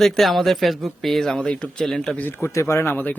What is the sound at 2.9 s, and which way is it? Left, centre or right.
Speech, left.